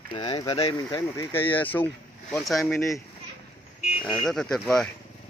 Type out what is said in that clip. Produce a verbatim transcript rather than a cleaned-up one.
Đấy, và đây mình thấy một cái cây sung bonsai mini à, rất là tuyệt vời.